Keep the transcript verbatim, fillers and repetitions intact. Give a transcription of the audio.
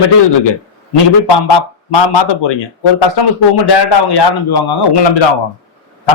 Material இருக்கு. நீங்க போய் பா- பா- மா- மாத்த போறீங்க. ஒரு கஸ்டமர்ஸ் போகும்போது டேரக்டா அவங்க யார் நம்பி வாங்குவாங்க? உங்களை நம்பி தான் வாங்குவாங்க.